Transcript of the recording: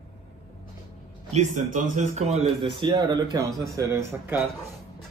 Listo, entonces como les decía, ahora lo que vamos a hacer es sacar.